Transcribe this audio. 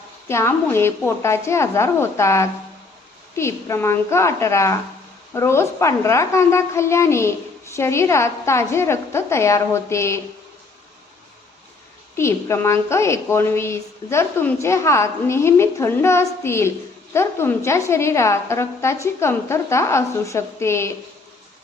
त्यामुळे पोटाचे आजार होतात. टीप क्रमांक 18. रोज पांढरा कांदा खाल्ल्याने शरीरात ताजे रक्त तयार होते. टीप क्रमांक 19. जर तुमचे हात नेहमी थंड असतील तर तुमच्या शरीरात रक्ताची कमतरता असू शकते.